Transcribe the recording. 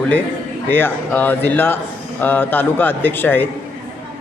हे जिल्हा तालुका अध्यक्ष आहेत.